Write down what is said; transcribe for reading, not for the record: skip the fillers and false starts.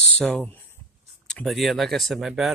So, but yeah, like I said, my battery.